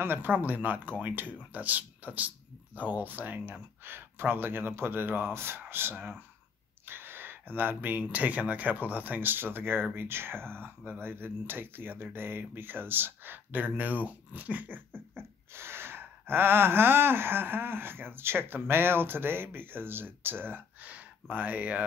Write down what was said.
And they're probably not going to. That's the whole thing. I'm probably going to put it off. So, and that being taking a couple of things to the garbage that I didn't take the other day because they're new. Got to check the mail today because my